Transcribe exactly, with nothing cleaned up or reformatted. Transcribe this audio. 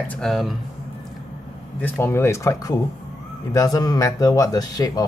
Um, this formula is quite cool. It doesn't matter what the shape of